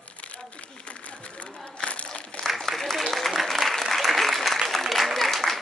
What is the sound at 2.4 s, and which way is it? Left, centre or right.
Applause, centre.